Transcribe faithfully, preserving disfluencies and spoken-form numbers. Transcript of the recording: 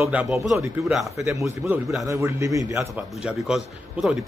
Lockdown, but most of the people that are affected mostly, most of the people that are not even living in the heart of Abuja, because most of the